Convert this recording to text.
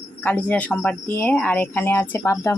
কালিজিরা সম্বার দিয়ে, আর এখানে আছে পাবদা।